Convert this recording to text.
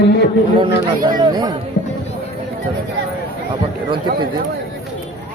ఉండు, ఉండు, ఉండు, దాన్ని. ఆ పక్క రొంత తిప్పింది.